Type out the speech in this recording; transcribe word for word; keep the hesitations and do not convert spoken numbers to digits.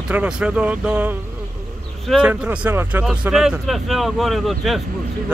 Treba sve do, do sve centra sela, četiristo metara. Od centra sela gore do Česmu, sigurno.